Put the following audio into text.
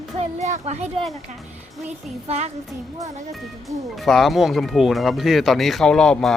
เพื่อนเลือกมาให้ด้วยนะคะ มีสีฟ้ากับสีม่วงแล้วก็สีชมพู ฟ้าม่วงชมพูนะครับ ที่ตอนนี้เข้ารอบมา